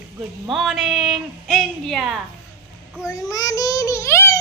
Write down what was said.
Good morning, India. Good morning.